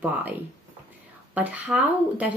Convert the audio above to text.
But how does